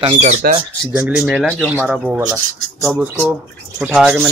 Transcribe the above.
तंग करता है, जंगली मेल है जो हमारा वो वाला। तो अब उसको उठा के मैंने।